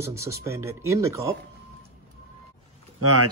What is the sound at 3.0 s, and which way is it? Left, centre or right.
Speech, right.